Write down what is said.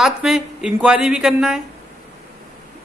साथ में इंक्वायरी भी करना है।